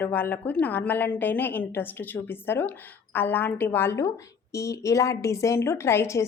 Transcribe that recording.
వాళ్ళకు నార్మల్ అంటేనే ఇంట్రెస్ట్ చూపిస్తారు. అలాంటి వాళ్ళు ఇలా డిజైన్లు ట్రై.